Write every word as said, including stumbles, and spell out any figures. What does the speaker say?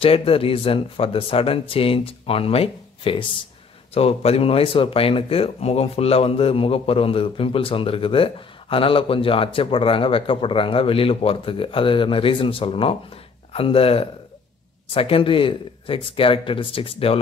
State the reason for the sudden change on my face. So பதிமூணு வயசு ஒரு பையனுக்கு முகம் ஃபுல்லாக வந்து முகப்பரு வந்து பிம்பிள்ஸ் வந்திருக்குது. அதனால் கொஞ்சம் அச்சப்படுறாங்க, வெக்கப்படுறாங்க வெளியில் போகிறதுக்கு. அதுக்கான ரீசன் சொல்லணும். அந்த secondary sex characteristics develop.